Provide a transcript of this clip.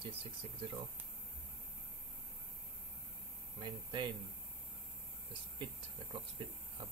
G660 maintain the speed, the clock speed.